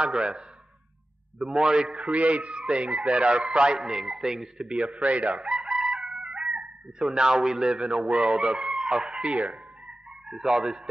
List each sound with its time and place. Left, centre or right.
0.0 s a man's voice: centre
1.4 s a man's voice: centre
2.0 s speech: right
5.3 s chicken: centre
7.0 s a man's voice: centre
8.1 s speech: right